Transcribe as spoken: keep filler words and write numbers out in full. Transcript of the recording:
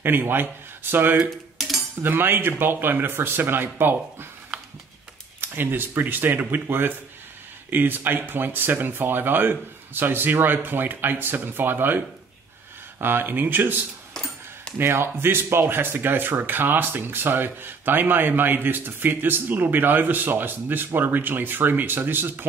Anyway, so the major bolt diameter for a seven eight bolt in this British Standard Whitworth is eight point seven five oh, so zero point eight seven five oh uh, in inches. Now, this bolt has to go through a casting, so they may have made this to fit. This is a little bit oversized, and this is what originally threw me. So this is